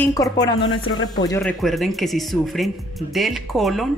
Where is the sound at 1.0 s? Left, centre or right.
Centre.